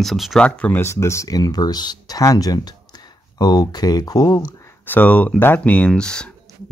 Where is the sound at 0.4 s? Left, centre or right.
Centre.